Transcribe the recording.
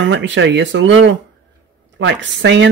Let me show you. It's a little like sand.